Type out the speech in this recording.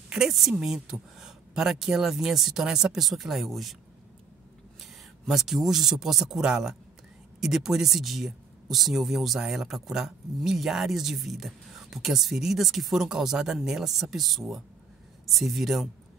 Crescimento para que ela venha se tornar essa pessoa que ela é hoje. Mas que hoje o Senhor possa curá-la. E depois desse dia, o Senhor venha usar ela para curar milhares de vidas. Porque as feridas que foram causadas nela, essa pessoa, servirão.